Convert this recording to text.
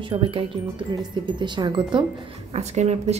সবাইকে একটি নতুন রেসিপিতে স্বাগতম। আজকে আমি আপনাদের